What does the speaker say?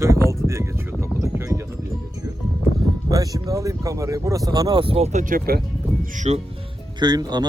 Köy altı diye geçiyor tapuda. Köy yanı diye geçiyor. Ben şimdi alayım kamerayı. Burası ana asfalta cephe. Şu köyün ana